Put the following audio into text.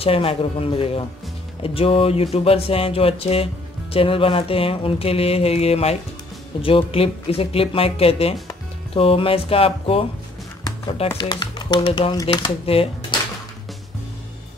अच्छा ही माइक्रोफोन मिलेगा। जो यूट्यूबर्स हैं, जो अच्छे चैनल बनाते हैं, उनके लिए है ये माइक, जो क्लिप, इसे क्लिप माइक कहते हैं। तो मैं इसका आपको फटाक से खोल देता हूँ, देख सकते हैं।